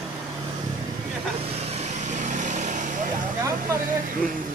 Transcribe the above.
Gampang ini.